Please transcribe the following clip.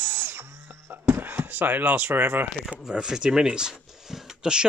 So it lasts forever, 50 minutes. Just show.